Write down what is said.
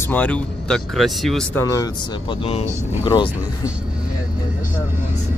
Смотрю, так красиво становится, я подумал, Грозный. Нет, нет, это аргунцы.